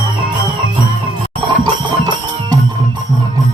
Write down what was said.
(no speech)